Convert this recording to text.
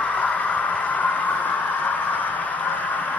(no speech)